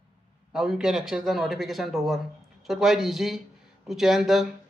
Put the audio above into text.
Now you can access the notification drawer. So quite easy to change the